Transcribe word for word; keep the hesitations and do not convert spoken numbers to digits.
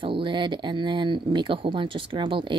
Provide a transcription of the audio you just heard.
The lid and then make a whole bunch of scrambled eggs.